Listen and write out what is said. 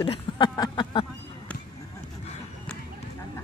Sudah.